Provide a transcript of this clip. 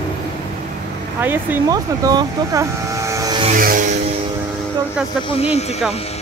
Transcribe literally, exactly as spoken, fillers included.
А если и можно, то только, только с документиком.